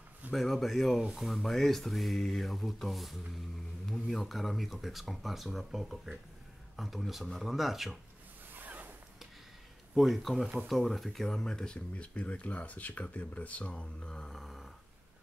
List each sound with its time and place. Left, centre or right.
0.3 s mantra: centre
8.5 s zipper: right
9.9 s mantra: centre
11.4 s speech: centre
14.0 s speech: centre
14.4 s a sound: centre